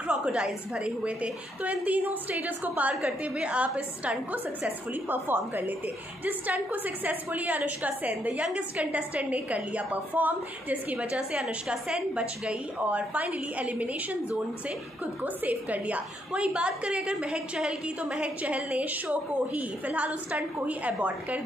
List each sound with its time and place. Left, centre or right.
0.1 s a woman's voice: centre; by 3.0 s right
3.0 s a woman's voice: right
4.6 s a woman's voice: right
11.1 s a woman's voice: centre
12.8 s a woman's voice: right
15.2 s a woman's voice: right
16.3 s a woman's voice: right
18.4 s a woman's voice: right